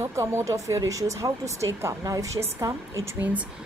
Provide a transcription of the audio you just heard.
Come out of your issues, how to stay calm. Now if she has come, it means